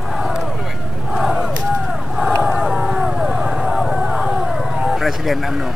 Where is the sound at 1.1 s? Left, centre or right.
Centre.